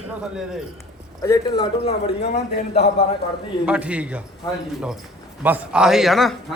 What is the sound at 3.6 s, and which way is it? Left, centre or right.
Speech, centre.